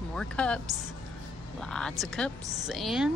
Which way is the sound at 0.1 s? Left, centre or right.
Centre.